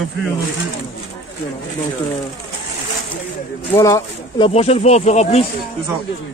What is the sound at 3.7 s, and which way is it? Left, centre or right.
Speech, centre.